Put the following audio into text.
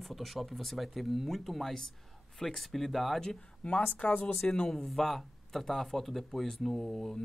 Photoshop você vai ter muito mais flexibilidade, mas caso você não vá tratar a foto depois no